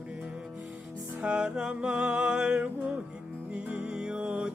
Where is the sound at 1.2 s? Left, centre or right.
Centre.